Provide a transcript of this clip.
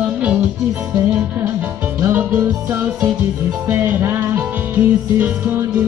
Amor desperta, logo o sol se desespera e se esconde.